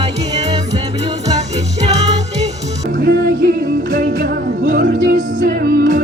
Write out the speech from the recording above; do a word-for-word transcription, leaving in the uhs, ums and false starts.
Землю захищати. Українка, я гордість, це.